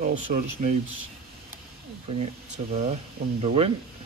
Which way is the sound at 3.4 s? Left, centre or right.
Centre.